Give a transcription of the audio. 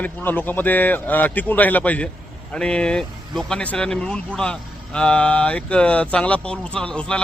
पूर्ण लोकांमध्ये टिकून राहिला पाहिजे आणि लोकांनी सगळ्यांनी मिळून पूर्ण एक चांगला पाऊल उचलायला.